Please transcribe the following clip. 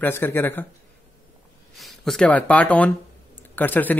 Press करके रखा। उसके बाद part on, cursor से।